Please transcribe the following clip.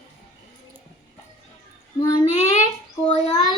મને કોયલ.